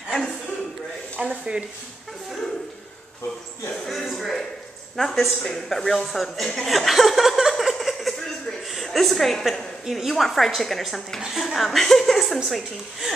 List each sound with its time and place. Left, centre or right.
1.3 s speech: centre
3.7 s speech: centre
7.7 s a sound: centre
9.8 s speech: centre
11.1 s speech: centre